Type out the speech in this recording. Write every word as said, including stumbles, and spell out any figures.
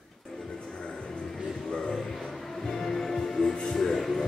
Many times we've loved, we've shared love.